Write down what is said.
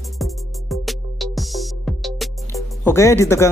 Oke,